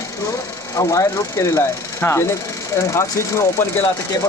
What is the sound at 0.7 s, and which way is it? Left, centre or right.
Speech, left.